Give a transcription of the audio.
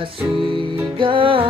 Sigaw.